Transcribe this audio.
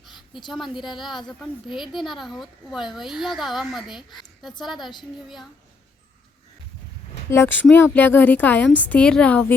तिच्या मंदिराला आज आपण भेट देणार आहोत वळवई या गावामध्ये. तर चला दर्शन घेऊया. लक्ष्मी आपल्या घरी कायम स्थिर राहावी.